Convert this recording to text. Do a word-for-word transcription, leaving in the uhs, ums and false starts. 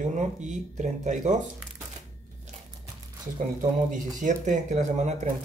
uno y treinta y dos. Esto es con el tomo diecisiete, que es la semana treinta.